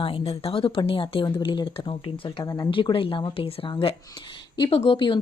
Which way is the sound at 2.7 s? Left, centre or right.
Left.